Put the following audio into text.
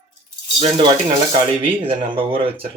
2 வாட்டி நல்லா கழுவி இதை நம்ம ஊற வச்சிடலாம்.